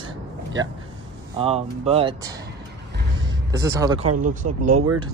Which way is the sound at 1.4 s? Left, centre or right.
Right.